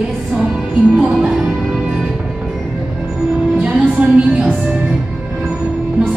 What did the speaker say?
Eso importa. Ya no son niños. No.